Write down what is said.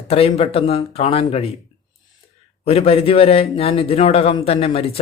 എത്രയും പെട്ടെന്ന് കാണാൻ കഴിയും. ഒരു പരിധിവരെ ഞാൻ ഇതിനോടകം തന്നെ മരിച്ച.